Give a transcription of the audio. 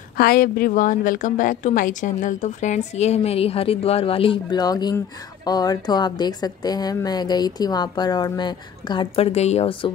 Hi everyone, welcome back to my channel. तो friends, ये है मेरी हरिद्वार वाली ब्लॉगिंग। और तो आप देख सकते हैं मैं गई थी वहाँ पर और मैं घाट पर गई और सुबह।